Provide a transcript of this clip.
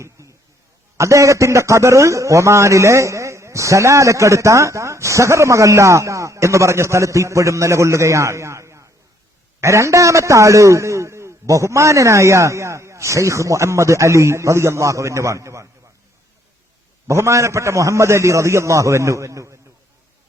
അദ്ദേഹത്തിന്റെ ഖബർ ഒമാനിലെ സലാലക്കടുത്ത സഹർ മഹല്ല എന്ന് പറഞ്ഞ സ്ഥലത്ത് ഇപ്പോഴും നിലകൊള്ളുകയാണ്. രണ്ടാമത്തെ ആള് ബഹുമാനനായ ഷെയ്ഖ് മുഹമ്മദ് അലി റളിയല്ലാഹു അൻഹുവാണ്. ബഹുമാനപ്പെട്ട മുഹമ്മദ് അലി റളിയല്ലാഹു അൻഹു.